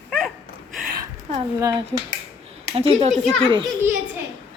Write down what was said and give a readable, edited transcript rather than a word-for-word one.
আল্লাহ, আমি চিন্তা করতেছি কি রে। গিয়েছে।